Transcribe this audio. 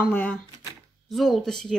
Золото, серебро.